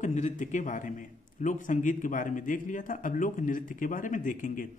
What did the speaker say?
नृत्य के बारे में, लोक संगीत के बारे में देख लिया था, अब लोक नृत्य के बारे में देखेंगे।